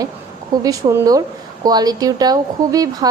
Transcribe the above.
খুবই সুন্দর, কোয়ালিটিটাও খুবই ভালো।